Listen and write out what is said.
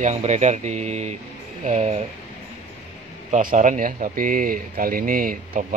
Yang beredar di pasaran ya, tapi kali ini Top.